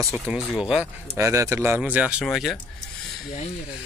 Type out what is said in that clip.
Расход imiz yo'q, a? Radiatorlarimiz yaxshimi, aka? Yangi.